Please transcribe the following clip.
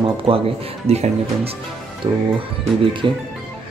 आपको आगे दिखाएंगे फ्रेंड्स। तो ये देखिए।